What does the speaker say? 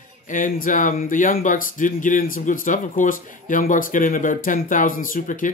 And the Young Bucks didn't get in some good stuff. Of course, Young Bucks get in about 10,000 super kicks.